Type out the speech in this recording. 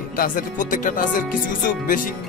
টাচের প্রত্যেকটা টাচের কিছু কিছু বেশি।